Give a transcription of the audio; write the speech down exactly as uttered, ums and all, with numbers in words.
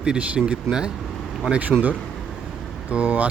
তিরিশ রিঙ্গিত নেয়, অনেক সুন্দর। তো।